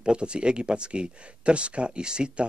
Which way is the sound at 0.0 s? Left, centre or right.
Right.